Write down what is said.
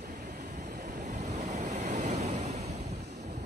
(no speech)